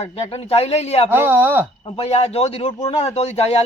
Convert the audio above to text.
ટ્રેક્ટરની ચાવી લઈ લઈએ આપણે. હા. અને પછી આ જો રોડ પૂરો ના થાય તો ચાવી.